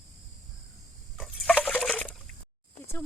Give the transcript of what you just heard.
কিছু।